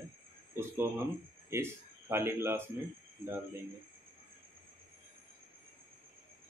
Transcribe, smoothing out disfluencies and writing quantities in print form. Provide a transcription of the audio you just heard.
उसको हम इस खाली ग्लास में डाल देंगे।